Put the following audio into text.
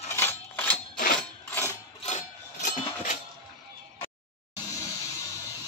(no speech)